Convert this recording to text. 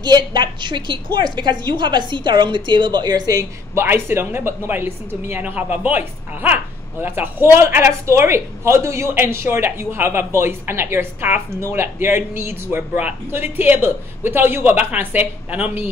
That tricky course, because you have a seat around the table, but you're saying, but I sit down there, but nobody listen to me, I don't have a voice. Aha. Well, that's a whole other story. How do you ensure that you have a voice and that your staff know that their needs were brought to the table without you go back and say, that's not me.